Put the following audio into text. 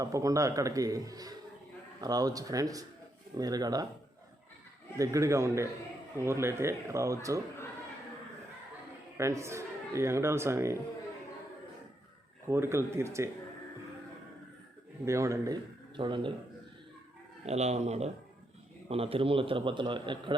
తప్పకుండా అక్కడికి రావచ్చు ఫ్రెండ్స్. మీరు కూడా దగ్గరగా ఉండే ఊర్లో అయితే రావచ్చు ఫ్రెండ్స్. ఈ వెంకటేశ్వర స్వామి కోరికలు తీర్చే దేవుడండి. చూడండి ఎలా ఉన్నాడో. మన తిరుమల తిరుపతిలో ఎక్కడ.